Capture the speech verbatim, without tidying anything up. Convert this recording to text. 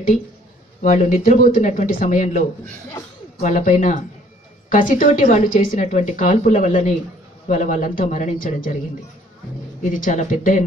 వాళ్ళు నిద్రపోతున్నటువంటి సమయంలో వాళ్ళపైన కసితోటి వాళ్ళు చేసినటువంటి కాల్పుల వల్లనే వాళ్ళ వాళ్ళంతా మరణించడం జరిగింది. ఇది చాలా పెద్ద.